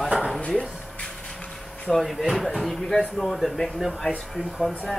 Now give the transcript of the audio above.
Us to do this. So if you guys know the Magnum ice cream concept.